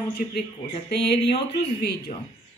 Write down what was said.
Multiplicou. Já tem ele em outros vídeos, ó.